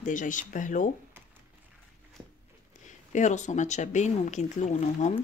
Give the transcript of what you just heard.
Déjà يشبه له، فيه رسومات شابين ممكن تلونوهم.